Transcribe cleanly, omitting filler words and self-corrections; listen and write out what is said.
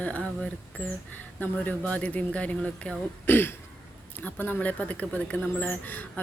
അവർക്ക് നമ്മളൊരു ബാധ്യതയും കാര്യങ്ങളൊക്കെ ആവും. അപ്പോൾ നമ്മളെ പതുക്കെ പതുക്കെ നമ്മളെ.